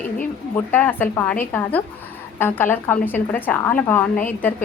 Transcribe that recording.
ఇది బుట్ట అసలు పాడే కాదు. కలర్ కాంబినేషన్ కూడా చాలా బాగున్నాయి. ఇద్దరు.